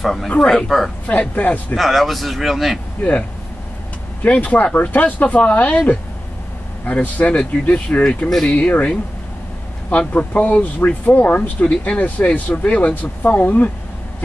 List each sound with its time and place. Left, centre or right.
0.0 s a man's voice: centre
1.3 s speech: left
1.8 s a man's voice: centre
3.0 s speech: left